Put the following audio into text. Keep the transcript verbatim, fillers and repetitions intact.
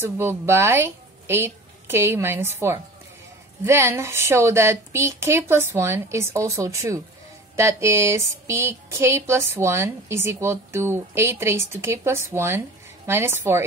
By eight k minus four. Then, show that P K plus one is also true. That is, P K plus one is equal to eight raised to k plus one minus four.